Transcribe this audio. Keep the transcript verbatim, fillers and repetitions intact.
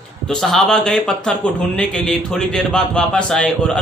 तो सहाबा गए पत्थर को ढूंढने के लिए, थोड़ी देर बाद वापस आए और।